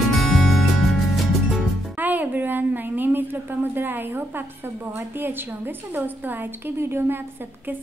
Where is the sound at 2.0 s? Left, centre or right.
Right.